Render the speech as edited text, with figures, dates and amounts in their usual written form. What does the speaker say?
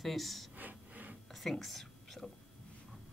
These things. So.